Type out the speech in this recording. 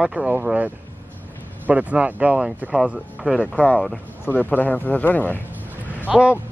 Marker over it, but it's not going to create a crowd, so they put a hand sanitizer anyway. Well,